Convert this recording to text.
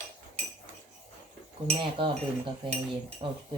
คุณแม่ก็ดื่มกาแฟเย็นโอ้